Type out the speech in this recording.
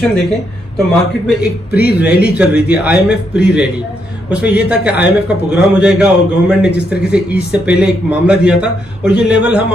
देखें तो मार्केट में एक प्री रैली चल रही थी, IMF pre rally. उसमें यह था कि आईएमएफ का प्रोग्राम हो जाएगा और गवर्नमेंट ने जिस तरीके से ईद से पहले एक मामला दिया था और ये लेवल हम।